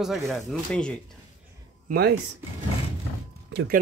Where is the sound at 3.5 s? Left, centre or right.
Right.